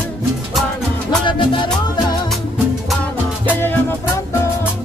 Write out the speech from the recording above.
No seas testaruda, que llegamos pronto.